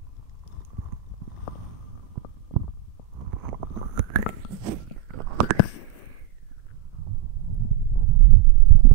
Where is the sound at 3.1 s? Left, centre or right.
Right.